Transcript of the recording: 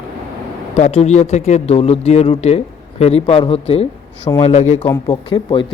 পাটুরিয়া থেকে দৌলতদিয়া রুটে ফেরি পার হতে সময় লাগে কমপক্ষে 35।